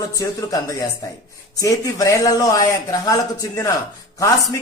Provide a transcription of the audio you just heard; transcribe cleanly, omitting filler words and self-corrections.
చేతులకు అందజేస్తాయి. చేతి వ్రేళ్లలో ఆయా గ్రహాలకు చెందిన కాస్మిక్